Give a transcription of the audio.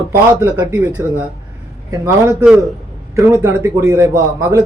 பாதத்தில் கட்டி வச்சிருங்க. என் மகனுக்கு திருமணத்தை நடத்தி கொடு இறைவா, மகளுக்கு.